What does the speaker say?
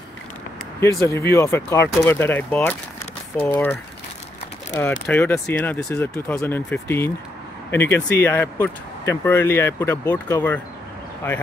Here's a review of a car cover that I bought for Toyota Sienna. This is a 2015, and you can see I have put temporarily, I put a boat cover. I